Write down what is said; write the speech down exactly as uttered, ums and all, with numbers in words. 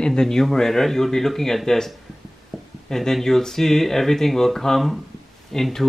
In the numerator, you'll be looking at this, and then you'll see everything will come into